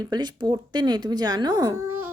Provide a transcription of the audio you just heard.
Polish পরতে নেই, তুমি জানো?